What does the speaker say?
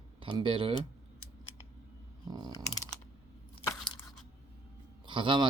담배를 과감하게.